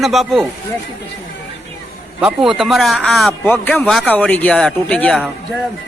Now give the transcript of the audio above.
બાપુ, બાપુ, તમારા આ પગ કેમ વાંકા વળી ગયા, તૂટી ગયા?